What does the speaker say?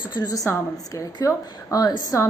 Sütünüzü sağmanız gerekiyor.